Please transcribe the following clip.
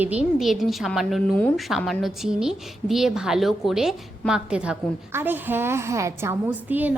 দিন সামান্য নুন, সামান্য চিনি দিয়ে ভালো করে মাখতে থাকুন। আরে হ্যাঁ হ্যাঁ, চামচ দিয়ে।